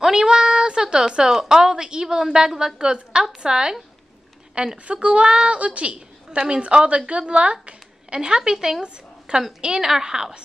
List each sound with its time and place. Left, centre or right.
0.0 s a woman's voice: centre; by 5.9 s right
5.9 s a woman's voice: right
8.8 s a sound: right
9.6 s a woman's voice: centre